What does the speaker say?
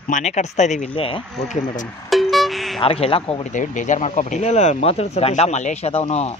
ಮನೆ ಕಟ್ಸ್ತಾ ಇದೀವಿ ಇಲ್ಲೇ. Okay madam. ಯಾರಿಗೆ ಹೇಳಕ್ ಹೋಗ್ಬಿಡಿ, ದಯವಿಟ್ಟು ಬೇಜಾರು ಮಾಡ್ಕೊಬಿಡಿ. ಇಲ್ಲ ಇಲ್ಲ, ಮಾತಾಡ. ಗಂಡ ಮಲೇಷ್ಯಾದವನು.